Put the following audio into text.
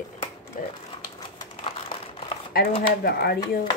But I don't have the audio.